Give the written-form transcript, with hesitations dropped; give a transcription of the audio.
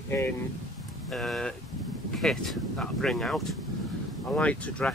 In kit that I bring out. I like to dress.